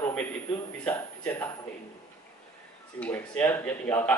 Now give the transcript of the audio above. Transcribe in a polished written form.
Rumit itu bisa dicetak pakai ini. Si wax-nya dia tinggal.